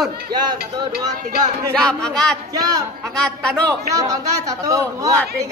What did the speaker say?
Siap, 1, 2, 3. Siap, angkat. Siap. Angkat, tanduk. Siap, angkat. 1, 2, 3.